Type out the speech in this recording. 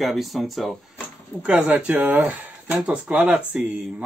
By som chcel ukázať tento skladací.